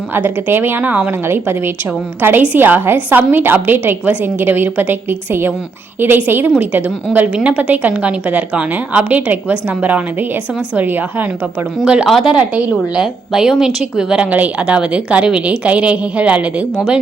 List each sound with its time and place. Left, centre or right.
0.1 s a woman's voice: right
12.0 s a woman's voice: centre
12.4 s a woman's voice: centre